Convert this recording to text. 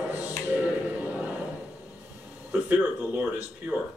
The fear of the Lord is pure.